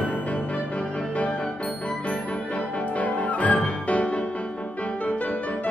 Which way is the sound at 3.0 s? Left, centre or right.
Left.